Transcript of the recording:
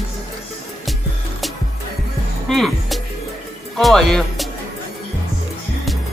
ก็อร่อยดี